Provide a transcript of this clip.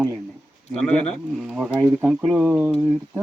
ఒక 5 కంకులు.